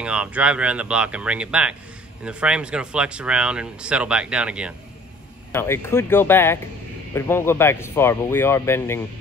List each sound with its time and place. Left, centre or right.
0.0 s speech: centre
5.5 s speech: centre